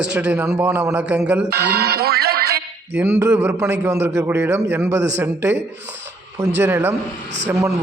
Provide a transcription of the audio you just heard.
எஸ்டேட்டின் அன்பான வணக்கங்கள். இன்று விற்பனைக்கு வந்திருக்கக்கூடிய இடம் 80 சென்ட்டு புஞ்ச நிலம், செம்மண்.